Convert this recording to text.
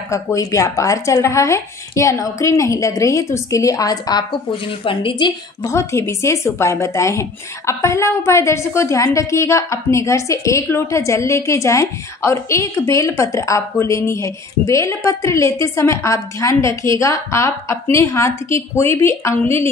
आपका कोई व्यापार चल रहा है या नौकरी नहीं लग रही है तो उसके लिए आज आपको पूजनीय पंडित जी बहुत ही विशेष उपाय बताए हैं। अब पहला उपाय दर्शकों ध्यान रखिएगा, अपने घर से एक लोटा जल लेके जाएं और एक बेलपत्र आपको लेनी है। बेलपत्र लेते समय आप ध्यान रखिएगा, आप अपने हाथ की कोई भी अंगुली।